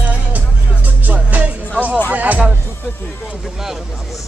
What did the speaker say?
Oh, I got a 250. 250.